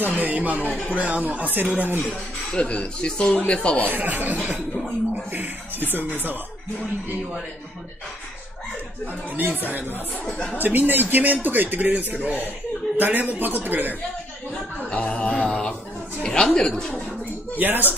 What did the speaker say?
さんね、今これアセロラ飲んでる。そうですね、しそ梅サワーだ。しそ梅サワー。リンさんありがとうございます。じゃあみんなイケメンとか言ってくれるんですけど、誰もパコってくれない。あー、選んでるでしょ。やらし